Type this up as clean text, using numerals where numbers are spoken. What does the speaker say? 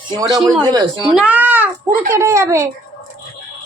সিমটা বলে দেবে? না, পুরো কেটে যাবে।